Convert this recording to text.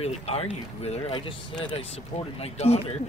Really argued with her. I just said I supported my daughter.